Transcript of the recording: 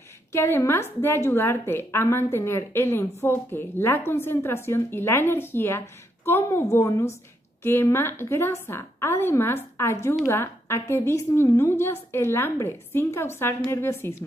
Que además de ayudarte a mantener el enfoque, la concentración y la energía, como bonus, quema grasa. Además, ayuda a que disminuyas el hambre sin causar nerviosismo.